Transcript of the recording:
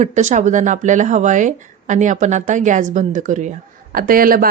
घट्ट साबुदाणा आपल्याला हवा आहे आणि आपण आता गॅस बंद करूया. आता याला.